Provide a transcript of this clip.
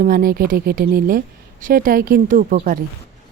মানে কেটে কেটে নিলে সেটাই কিন্তু উপকারী।